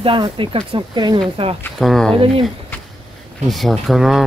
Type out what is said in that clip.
Dana tek kak smo krenuli sa Kanalom. Hodanjem. I sa kanalom.